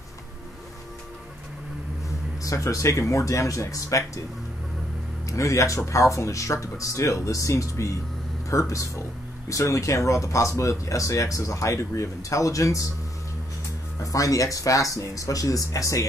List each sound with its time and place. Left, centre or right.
2.4 s speech: left
5.3 s speech: left
14.0 s speech: left